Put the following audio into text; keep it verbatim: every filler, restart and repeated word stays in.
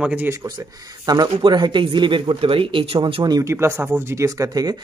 আমাকে জিজ্ঞেস করছে। তো আমরা উপরের হাইটটা ইজিলি বের করতে পারি এইচ সমান সমান ut plus half of gt square থেকে।